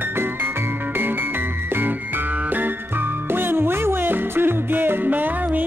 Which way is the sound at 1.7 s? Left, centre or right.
Right.